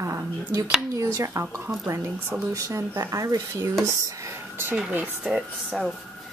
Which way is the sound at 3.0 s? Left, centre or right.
Right.